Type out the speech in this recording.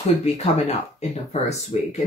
could be coming up in the first week.